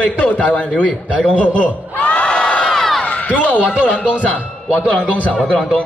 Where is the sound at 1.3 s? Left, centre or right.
Left.